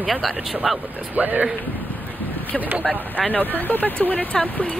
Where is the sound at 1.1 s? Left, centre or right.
Right.